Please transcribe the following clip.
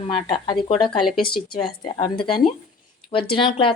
అది కూడా కలిపి స్టిచ్ వేస్తే. అందుకని ఒరిజినల్ క్లాత్.